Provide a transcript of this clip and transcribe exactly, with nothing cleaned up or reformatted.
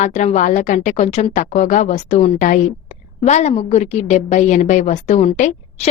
మాత్రం వాళ్ళకంటే కొంచెం తక్కువగా వస్తూ ఉంటాయి. వాళ్ళ ముగ్గురికి డెబ్బై ఎనభై వస్తూ ఉంటే.